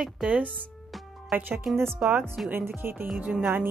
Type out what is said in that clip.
Click this. By checking this box, you indicate that you do not need